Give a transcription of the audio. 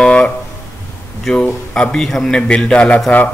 और जो अभी हमने बिल डाला था।